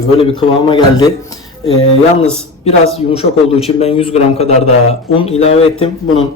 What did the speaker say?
Böyle bir kıvama geldi. Yalnız biraz yumuşak olduğu için ben 100 gram kadar daha un ilave ettim. Bunun